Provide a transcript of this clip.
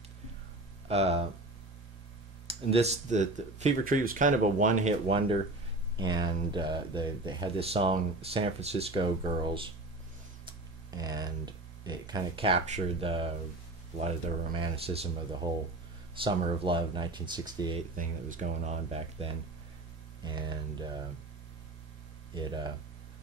And the Fever Tree was kind of a one-hit wonder, and they had this song, San Francisco Girls, and it kind of captured a lot of the romanticism of the whole Summer of Love 1968 thing that was going on back then. And it